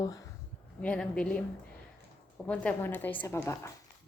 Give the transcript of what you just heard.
Yan ang dilim. Pupunta muna tayo sa baba.